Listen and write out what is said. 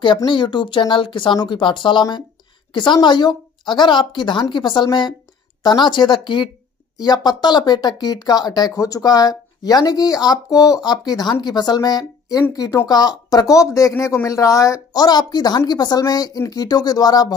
के अपने YouTube channel किसानों की पाठशाला में। किसान भाइयों, अगर आपकी धान की फसल में तना छेदक कीट या पत्ता लपेटक कीट का अटैक हो चुका है, यानी कि आपको आपकी धान की फसल में इन कीटों का प्रकोप देखने को मिल रहा है और आपकी धान की फसल में इन कीटों के द्वारा।